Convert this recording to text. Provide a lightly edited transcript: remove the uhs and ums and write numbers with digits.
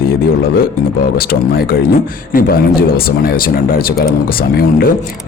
തീയതിയുള്ളത്. ഇന്നിപ്പോൾ ഓഗസ്റ്റ് 1 കഴിഞ്ഞു. ഇനി 15 ദിവസമാണ്, ഏകദേശം രണ്ടാഴ്ചക്കാലം നമുക്ക് സമയമുണ്ട്.